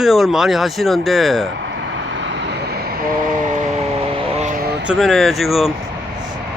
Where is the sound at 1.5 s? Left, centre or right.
Right.